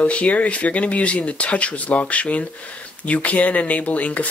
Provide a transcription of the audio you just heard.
So here, if you're going to be using the TouchWiz lock screen, you can enable InkFX.